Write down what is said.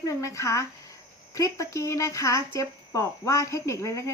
นึงนะคะ คลิปตะกี้นะคะ เจี๊ยบบอกว่าเทคนิคเล็กๆ